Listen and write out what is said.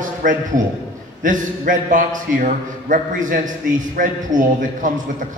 Thread pool. This red box here represents the thread pool that comes with the